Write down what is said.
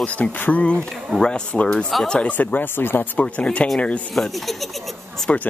Most improved wrestlers. That's right, I said wrestlers, not sports entertainers, but sports.